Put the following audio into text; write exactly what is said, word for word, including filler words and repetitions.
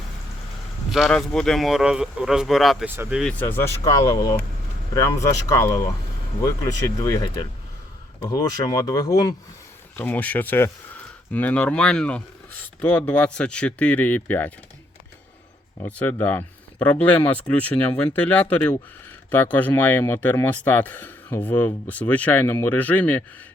Зараз будемо роз- розбиратися. Дивіться, зашкалило. Прям зашкалило. Виключить двигатель. Глушимо двигун, тому що це ненормально. сто двадцять чотири і п'ять. Оце да. Проблема з включенням вентиляторів. Також маємо термостат в звичайному режимі.